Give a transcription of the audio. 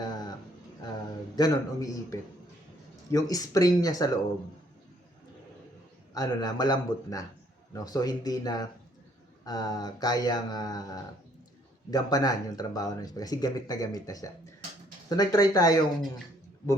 Ganon, umiipit. Yung spring niya sa loob, ano na, malambot na. No? So, hindi na kayang gampanan yung trabaho ng spring kasi gamit na gamit na siya. So, nag-try tayong